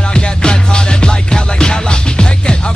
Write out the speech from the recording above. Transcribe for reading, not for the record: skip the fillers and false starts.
I'll get retarded like Helen Keller. Take it.